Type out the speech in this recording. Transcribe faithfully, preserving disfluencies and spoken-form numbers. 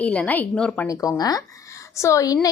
இல்லைன்னா இக்னோர் பண்ணிக்கோங்க. ஸோ இன்னைக்கு.